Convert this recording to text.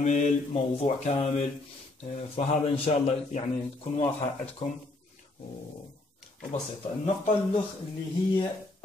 موضوع كامل. فهذا إن شاء الله يعني تكون واضحة عندكم وبسيطة. النقطة اللخ اللي هي.